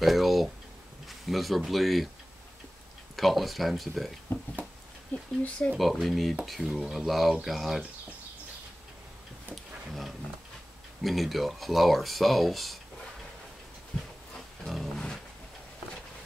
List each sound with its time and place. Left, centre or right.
0.0 s a sound: centre
1.0 s a man's voice: centre
3.2 s speech: centre
4.3 s speech: left
5.1 s speech: left
5.8 s speech: centre
11.0 s speech: centre
13.9 s a sound: centre